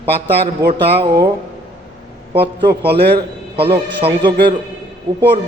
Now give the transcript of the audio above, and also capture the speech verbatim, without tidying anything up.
পাতার বোঁটা ও পত্রফলের ফলক সংযোগের উপর।